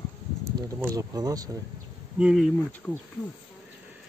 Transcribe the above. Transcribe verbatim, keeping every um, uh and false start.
Не, може да пренася ли? Не, не, има такова.